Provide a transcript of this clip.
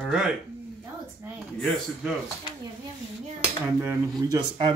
All right. That looks nice. Yes, it does. Yum, yum, yum, yum, yum. And then we just add